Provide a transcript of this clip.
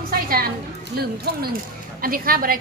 ໃສ່ຈະອັນລືມຖົງໜຶ່ງ อันที่ขาดบ่ได้